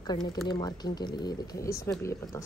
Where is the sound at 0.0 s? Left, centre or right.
Centre.